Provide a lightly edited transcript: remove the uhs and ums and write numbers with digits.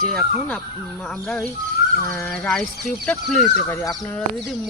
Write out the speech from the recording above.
যে এখন আমরা ওই রাইস টিউবটা খুলে দিতে পারি। আপনারা যদি